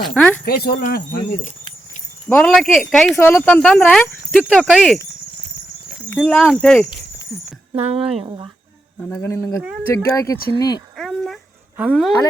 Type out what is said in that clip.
ಕೈ ಸೋಲು ಮಮ್ಮಿದು. ಬರ್ಲಕ್ಕಿ ಕೈ ಸೋಲತ್ತಂತಂದ್ರ ತಿಕ್ತವ ಕೈ ಇಲ್ಲ ಅಂತೇಳಿ. ನನಗ ನಿನಗ ಜಗ್ಗಾಕಿ ಚಿನ್ನಿ. ಅಮ್ಮ.